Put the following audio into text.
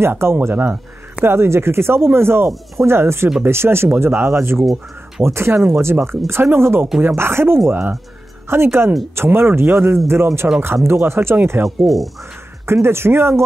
아까운 거잖아. 그러니까 나도 이제 그렇게 써보면서 혼자 연습실 몇 시간씩 먼저 나와가지고 어떻게 하는 거지 막 설명서도 없고 그냥 막 해본 거야. 하니까 정말로 리얼 드럼처럼 감도가 설정이 되었고, 근데 중요한 건.